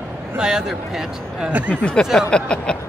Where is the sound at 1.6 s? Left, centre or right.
Centre.